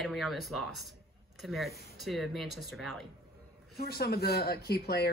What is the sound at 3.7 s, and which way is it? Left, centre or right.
Speech, left.